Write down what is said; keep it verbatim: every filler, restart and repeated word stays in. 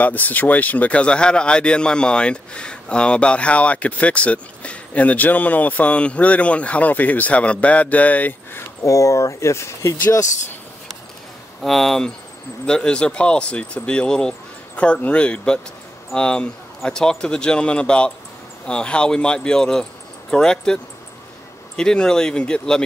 About the situation because I had an idea in my mind uh, about how I could fix it, and the gentleman on the phone really didn't want, I don't know if he was having a bad day or if he just, um, there is their policy to be a little curt and rude, but um, I talked to the gentleman about uh, how we might be able to correct it. He didn't really even get let me.